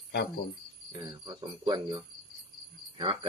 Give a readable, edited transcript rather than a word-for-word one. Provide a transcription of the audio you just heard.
ครับผม เออ พอสมควรอยู่เนาะ